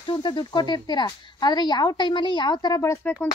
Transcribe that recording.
ಅಂತ ದುಡ್ಡು ಕೊಟ್ಟಿರ್ತೀರಾ, ಆದ್ರೆ ಯಾವ ಟೈಮಲ್ಲಿ ಯಾವ ತರ ಬಳಸ್ಬೇಕು ಅಂತ.